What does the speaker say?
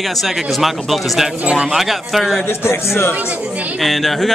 He got second because Michael built his deck for him. I got third. This deck sucks. And who got